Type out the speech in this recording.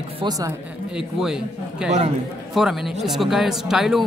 Fossa एक वो है क्या है? फोरामेन है, इसको क्या है? स्टाइलो।